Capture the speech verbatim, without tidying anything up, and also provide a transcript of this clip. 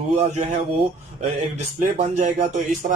जो है वो एक डिस्प्ले बन जाएगा। तो इस तरह।